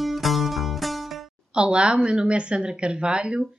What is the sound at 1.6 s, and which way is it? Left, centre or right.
A woman's voice, right.